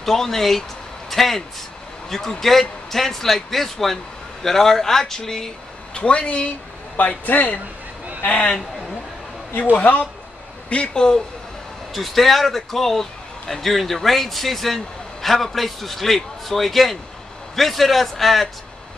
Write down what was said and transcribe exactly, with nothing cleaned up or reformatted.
Donate tents. You could get tents like this one that are actually twenty by ten, and it will help people to stay out of the cold and during the rain season have a place to sleep. So again, visit us at